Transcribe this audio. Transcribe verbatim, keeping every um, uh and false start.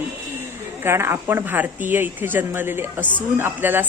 कारण आपण भारतीय इथे जन्मलेले असून आपल्याला.